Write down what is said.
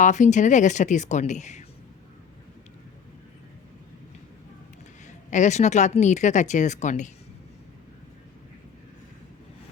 Half inch అనేది extra తీసుకోండి. Extra cloth నీట్గా కట్ చేసేసుకోండి.